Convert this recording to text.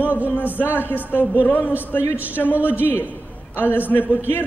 Знову на захист та оборону стають ще молоді, але з непокірним.